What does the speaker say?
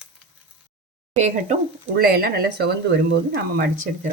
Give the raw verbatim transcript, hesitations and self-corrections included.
வேகட்டும். உள்ளே எல்லாம் நல்லா சுவந்து வரும்போது நாம் மடித்து எடுத்து.